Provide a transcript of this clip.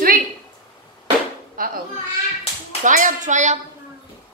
Three. Uh-oh. Try up, try up.